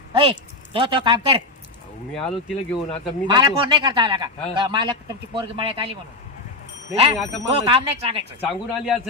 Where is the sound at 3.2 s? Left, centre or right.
Centre.